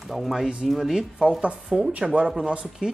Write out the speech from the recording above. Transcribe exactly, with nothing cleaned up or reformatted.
Dá um maisinho ali. Falta fonte agora para o nosso kit.